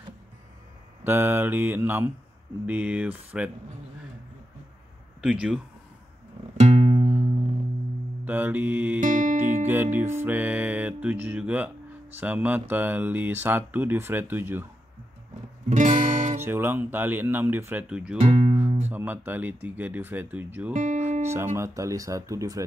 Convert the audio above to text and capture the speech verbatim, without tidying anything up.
Tali enam di fret tujuh, tali tiga di fret tujuh juga, sama tali satu di fret tujuh. Saya ulang, tali enam di fret tujuh, sama tali tiga di fret tujuh, sama tali satu di fret.